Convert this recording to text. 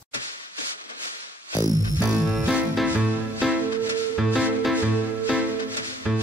(no speech)